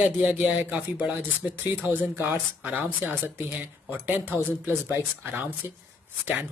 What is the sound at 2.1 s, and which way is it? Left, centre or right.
Speech, right.